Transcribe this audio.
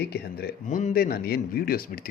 ಏಕೆ ಅಂದರೆ ಮುಂದೆ ನಾನು ಏನು ವೀಡಿಯೋಸ್ ಬಿಡ್ತೀನಿ.